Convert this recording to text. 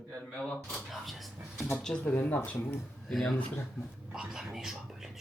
Gel Meva. Ne yapacağız? Ne yapacağız da ben ne yapacağım oğlum? Beni yalnız bırakma. Ablam niye şu an böyle?